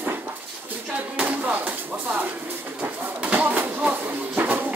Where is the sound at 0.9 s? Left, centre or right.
Right.